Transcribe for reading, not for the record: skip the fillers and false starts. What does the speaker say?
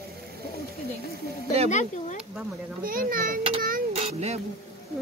उठ के देखें। ले अबू। क्यों है? ले अबू।